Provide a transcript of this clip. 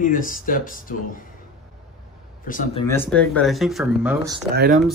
Need a step stool for something this big, but I think for most items,